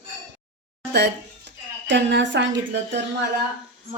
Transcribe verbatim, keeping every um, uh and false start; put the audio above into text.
त्यांना सांगितलं तर मला.